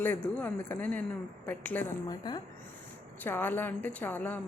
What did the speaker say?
లేదు, అందుకనే నేను పెట్టలేదు అనమాట. చాలా అంటే చాలా.